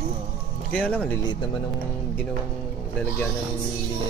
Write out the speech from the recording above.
Kaya lang, liliit naman ang ginawang lalagyan ng linya.